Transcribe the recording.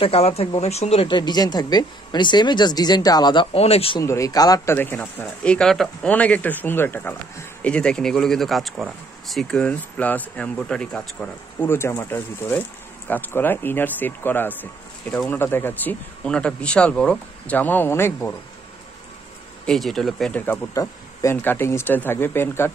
একটা কালার থাকবে, অনেক সুন্দর একটা ডিজাইন থাকবে, মানে সেমই জাস্ট ডিজাইনটা আলাদা, অনেক সুন্দর। এই কালারটা দেখেন আপনারা, এই কালারটা অনেক একটা সুন্দর একটা কালার। এই যে দেখেন, এগুলো কিন্তু কাজ করা, sequence plus embroidery কাজ করা, পুরো জামাটার ভিতরে কাজ করা, ইনার সেট করা আছে। এটা ওনাটা দেখাচ্ছি, ওনাটা বিশাল বড়, জামাও অনেক বড়। এই যে এটা হলো প্যান্টের কাপড়টা, pant cutting style থাকবে, প্যান্ট কাট।